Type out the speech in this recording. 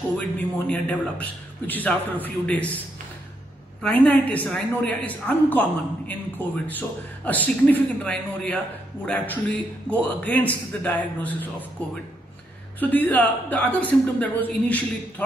COVID pneumonia develops, which is after a few days. Rhinitis, rhinorrhea is uncommon in COVID. So a significant rhinorrhea would actually go against the diagnosis of COVID. So the other symptom that was initially thought